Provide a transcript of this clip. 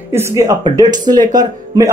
इसके अपडेट्स लेकर मैं।